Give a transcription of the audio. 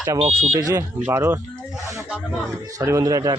একটা বক্স উঠেছে 12। সরি বন্ধুরা, এটা।